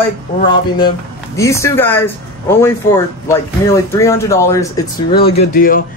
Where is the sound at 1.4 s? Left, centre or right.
Centre.